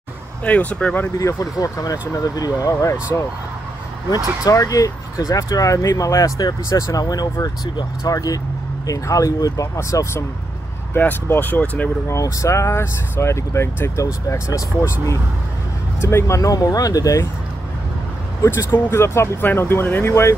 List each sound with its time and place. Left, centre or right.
0.4 s speech: centre
1.1 s speech: left
4.5 s speech: left
10.9 s speech: left
12.1 s speech: left
18.4 s speech: left